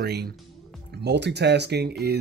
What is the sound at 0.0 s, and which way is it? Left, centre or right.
Speech, right.